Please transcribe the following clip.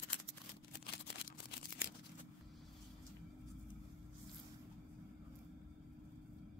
(no speech)